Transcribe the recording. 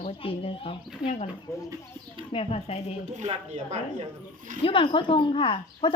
ว่าจีเลยเขาเนี่ยก่อน แม่ฟ้าใสดี ทุ่มรัดเนี่ยบ้านนี่ยังครับ อยู่บ้านโคทงค่ะโค